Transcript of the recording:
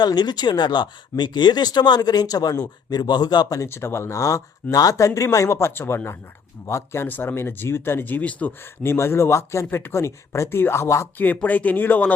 నిలిచి ఉన్నారులా మీకు ఏది ఇష్టమో అనుగ్రహించబడును, మీరు బహుగా ఫలించటం వలన నా తండ్రి మహిమపరచబడును అన్నాడు. వాక్యానుసారమైన జీవితాన్ని జీవిస్తూ నీ మదిలో వాక్యాన్ని పెట్టుకొని ప్రతి ఆ వాక్యం ఎప్పుడైతే నీలో ఉన్న